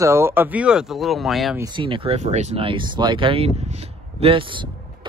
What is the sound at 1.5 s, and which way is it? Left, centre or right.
Speech, centre.